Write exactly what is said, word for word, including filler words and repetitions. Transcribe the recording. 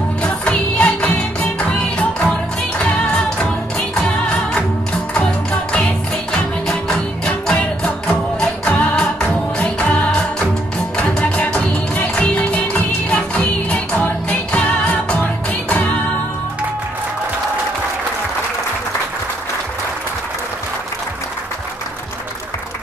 Yo sí, ay, que me muero por ella, por ella, por uno que se llama, ya ni me acuerdo, por ahí va, por ahí va. Anda, camina y dile que viva Chile, por ella, por ella.